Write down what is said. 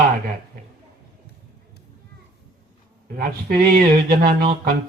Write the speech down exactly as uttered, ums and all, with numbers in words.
આવ્યા છે. રાષ્ટ્રીય યોજનાનો.